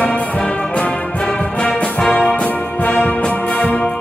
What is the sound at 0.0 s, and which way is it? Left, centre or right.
Music, left.